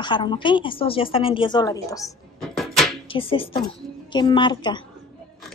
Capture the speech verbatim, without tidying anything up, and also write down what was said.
Bajaron, ¿ok? Estos ya están en diez dolaritos. ¿Qué es esto? ¿Qué marca?